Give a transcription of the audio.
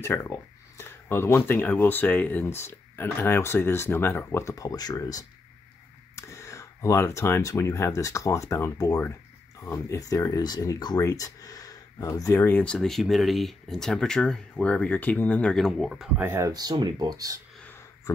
Terrible. The one thing I will say, and I will say this no matter what the publisher is, a lot of the times when you have this clothbound board, if there is any great variance in the humidity and temperature, wherever you're keeping them, they're going to warp. I have so many books from